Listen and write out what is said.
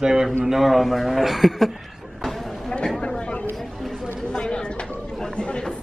Stay away from the Noro, am I right?